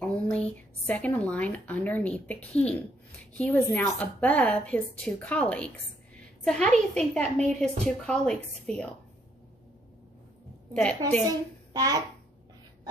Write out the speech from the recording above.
Only second in line underneath the king. He was now above his two colleagues. So how do you think that made his two colleagues feel? Depressing, bad.